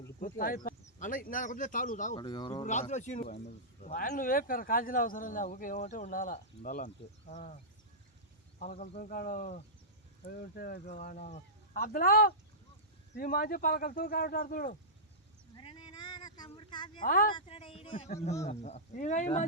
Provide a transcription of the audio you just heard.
అన్న నా కొంచెం తాను తాగు. రాత్రి వచ్చి ఆయన నువ్వే పెరకాల్సిన అవసరం లే, ఊరికే ఏమంటే ఉండాలా. ఉండాలంతే. పలకలతో కాడు ఉంటే అబ్దులా ఈ మంచి పలకలతో కాడు చూడు. ఈ మంచి.